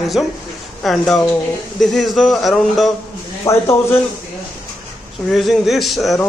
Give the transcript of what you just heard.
And this is the around 5000. So we're using this around.